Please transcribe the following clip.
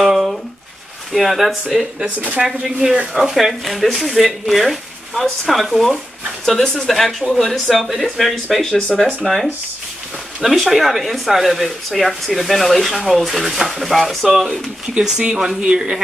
So yeah, that's it. That's in the packaging here. Okay, and this is it here. Oh, this is kind of cool. So this is the actual hood itself. It is very spacious, so that's nice. Let me show y'all the inside of it so y'all can see the ventilation holes they were talking about. So if you can see on here, it